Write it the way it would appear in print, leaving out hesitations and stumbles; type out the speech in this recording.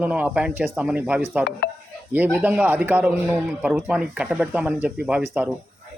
Appoint చేస్తామని భావిస్తారు? ఏ విధంగా అధికారులను ప్రభుత్వానికి కట్టబెడతామని చెప్పి భావిస్తారు?